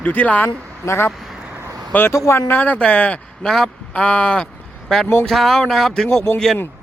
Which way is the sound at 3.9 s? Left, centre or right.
Centre.